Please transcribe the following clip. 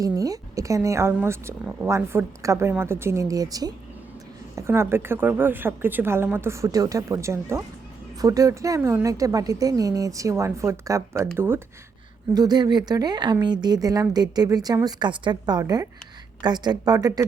চিনি, এখানে অলমোস্ট 1/4 কাপের মতো চিনি দিয়েছি। এখন অপেক্ষা করব সব কিছু ভালো মতো ফুটে ওঠা পর্যন্ত। ফুটে উঠলে আমি অন্য একটা বাটিতে নিয়ে নিয়েছি 1/4 কাপ দুধ। দুধের ভেতরে আমি দিয়ে দিলাম 1.5 টেবিল চামচ custard powder. Custard পাউডারটা